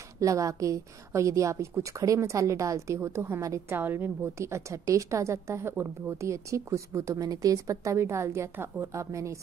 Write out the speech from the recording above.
लगा के। और यदि आप कुछ खड़े मसाले डालते हो तो हमारे चावल में बहुत ही अच्छा टेस्ट आ जाता है और बहुत ही अच्छी खुशबू। तो मैंने तेज़ पत्ता भी डाल दिया था और अब मैंने इसे।